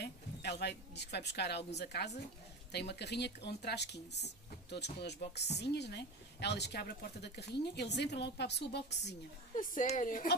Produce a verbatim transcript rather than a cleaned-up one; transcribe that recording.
Ela vai, diz que vai buscar alguns a casa, tem uma carrinha onde traz quinze, todos com as boxezinhas, né? Ela diz que abre a porta da carrinha, eles entram logo para a sua boxezinha. A sério?